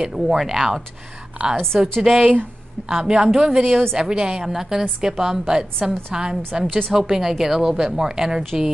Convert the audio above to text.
Get worn out. So today, I'm doing videos every day. I'm not going to skip them, but sometimes I'm just hoping I get a little bit more energy.